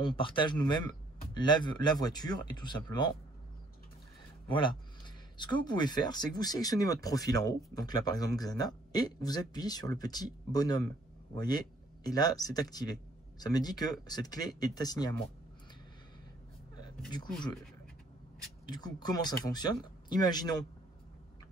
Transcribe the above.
On partage nous-mêmes la voiture et tout simplement, voilà. Ce que vous pouvez faire, c'est que vous sélectionnez votre profil en haut, donc là par exemple Xana, et vous appuyez sur le petit bonhomme, vous voyez, et là c'est activé. Ça me dit que cette clé est assignée à moi. Du coup, comment ça fonctionne? Imaginons,